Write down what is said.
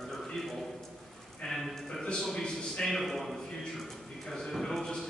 Their people. But this will be sustainable in the future because it'll just